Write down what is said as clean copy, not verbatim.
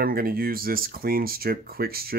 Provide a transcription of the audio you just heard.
I'm going to use this Klean Strip Quick Strip.